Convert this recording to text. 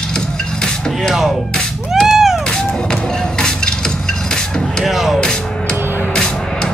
Yo. Yo.